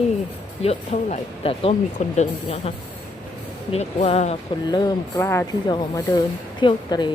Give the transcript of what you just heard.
เยอะเท่าไหร่ แต่ก็มีคนเดินอยู่นะคะ เรียกว่าคนเริ่มกล้าที่จะออกมาเดินเที่ยวเตร่